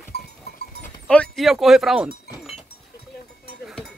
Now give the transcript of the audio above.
Oi, e eu correr pra onde?